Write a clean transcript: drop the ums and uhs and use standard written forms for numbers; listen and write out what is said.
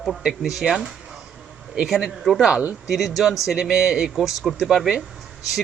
Technician. এখানে total 30 জন ছেলে মেয়ে এই কোর্স করতে পারবে।